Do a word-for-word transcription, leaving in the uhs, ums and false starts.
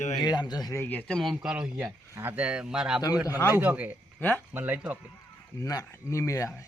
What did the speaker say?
મેળામ જશે રહી ગયા, ચમ આમ કરો યાર? હા, તે મારે આબુ હોય તો મને તમે તો હાવ લઈ જાઓ કે. હે? મને લઈ જાઓ કે. ના, નહીં મેળ આવે.